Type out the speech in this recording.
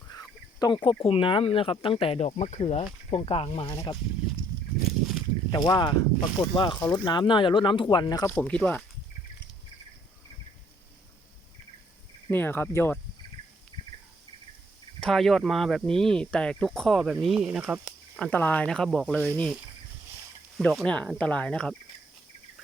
ต้องควบคุมน้ำนะครับ ตั้งแต่ดอกมะเขือพวงกลางมานะครับ แต่ว่าปรากฏว่าเขารดน้ำน่าจะรดน้ำทุกวันนะครับ ผมคิดว่า เนี่ยครับยอด ถ้ายอดมาแบบนี้แตกทุกข้อแบบนี้นะครับ อันตรายนะครับบอกเลยนี่ ดอกเนี่ยอันตรายนะครับ